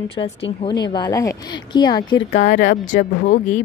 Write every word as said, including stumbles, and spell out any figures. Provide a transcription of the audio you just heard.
Interesting होने वाला है कि आखिरकार अब जब होगी।